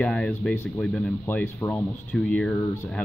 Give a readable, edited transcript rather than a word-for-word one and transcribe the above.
Guy has basically been in place for almost 2 years. It had